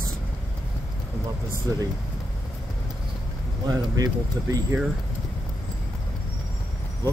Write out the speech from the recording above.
I love the city. I'm glad I'm able to be here.